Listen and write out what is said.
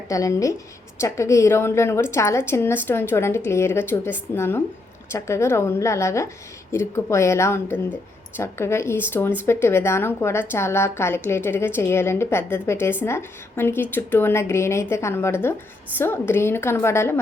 పెట్టాలండి. చక్కగా ఈ రౌండ్లోని కూడా చాలా చిన్న స్టోన్ చూడండి, క్లియర్గా చూపిస్తున్నాను. చక్కగా రౌండ్లో అలాగా ఇరుక్కుపోయేలా ఉంటుంది. చక్కగా ఈ స్టోన్స్ పెట్టే విధానం కూడా చాలా క్యాలిక్యులేటెడ్గా చేయాలండి. పెద్దది పెట్టేసిన మనకి చుట్టూ ఉన్న గ్రీన్ అయితే కనబడదు. సో గ్రీన్ కనబడాలి.